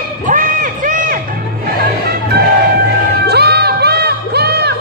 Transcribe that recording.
퇴진! 조국구!